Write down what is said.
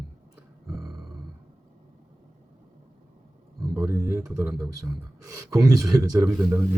머리에 도달한다고 주장한다. 공리주의에 대해 제레미 벤담은.